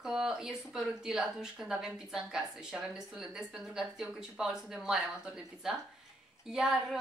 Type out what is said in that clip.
Că e super util atunci când avem pizza în casă și avem destul de des, pentru că atât eu cât și Paul suntem mari amatori de pizza. Iar